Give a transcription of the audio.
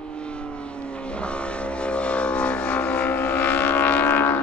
(no speech)